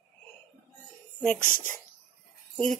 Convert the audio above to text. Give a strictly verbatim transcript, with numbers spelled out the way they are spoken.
Next ఇది.